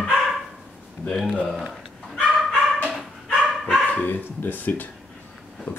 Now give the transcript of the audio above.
Then okay, that's it.